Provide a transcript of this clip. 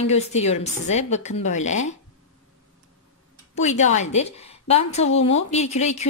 Gösteriyorum size. Bakın böyle. Bu idealdir. Ben tavuğumu 1 kilo 200